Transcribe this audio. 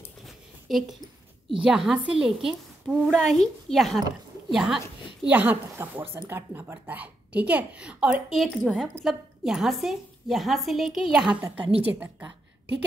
एक यहाँ से लेके पूरा ही यहाँ तक, यहाँ तक का पोर्शन काटना पड़ता है, ठीक है। और एक जो है मतलब यहाँ से लेके यहाँ तक का, नीचे तक का, ठीक है।